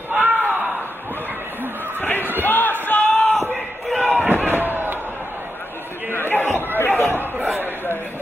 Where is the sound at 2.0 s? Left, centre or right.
Left.